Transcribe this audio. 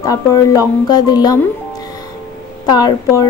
তারপর লঙ্কা দিলাম, তারপর।